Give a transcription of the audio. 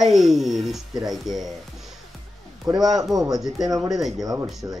い、ミスってる相手。これはもう絶対守れないんで守る必要ない。